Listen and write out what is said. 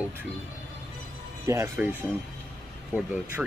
Go-to gas station for the tree.